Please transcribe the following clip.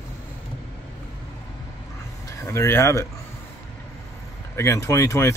And there you have it. Again, 2023.